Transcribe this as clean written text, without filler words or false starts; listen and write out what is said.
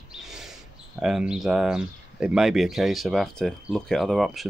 And it may be a case of I have to look at other options.